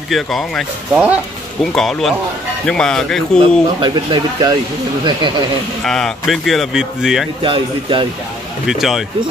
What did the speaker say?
Kia có không anh? Có. Cũng có luôn. Nhưng mà cái khu Nó phải vịt này vịt trời. À, bên kia là vịt gì anh? Vịt trời, vịt trời. Vịt trời.